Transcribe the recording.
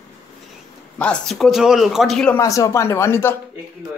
मासुको झोल कति किलो मासु हो पाण्डे भन्नि त? 1 किलो।